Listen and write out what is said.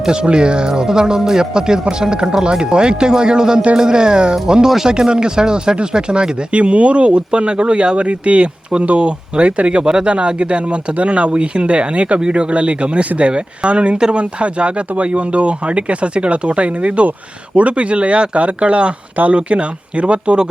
ಸುಳಿ ಸಾಧಾರಣ ಒಂದು 75% ಕಂಟ್ರೋಲ್ ಆಗಿದೆ. ವೈಯಕ್ತಿಕವಾಗಿ ಹೇಳುವುದಂತ ಹೇಳಿದ್ರೆ ಒಂದು ವರ್ಷಕ್ಕೆ ನನಗೆ ಸ್ಯಾಟಿಸ್ಫ್ಯಾಕ್ಷನ್ ಆಗಿದೆ. ಈ ಮೂರು ಉತ್ಪನ್ನಗಳು ಯಾವ ರೀತಿ ಒಂದು ರೈತರಿಗೆ ವರದಾನ ಆಗಿದೆ ಅನ್ನುವಂಥದ್ದನ್ನು ನಾವು ಈ ಹಿಂದೆ ಅನೇಕ ವಿಡಿಯೋಗಳಲ್ಲಿ ಗಮನಿಸಿದ್ದೇವೆ. ನಾನು ನಿಂತಿರುವಂತಹ ಜಾಗ ಅಥವಾ ಈ ಒಂದು ಅಡಿಕೆ ಸಸಿಗಳ ತೋಟ ಏನಿದೆ, ಇದು ಉಡುಪಿ ಜಿಲ್ಲೆಯ ಕಾರ್ಕಳ ತಾಲೂಕಿನ ಇರುವತ್ತೂರು.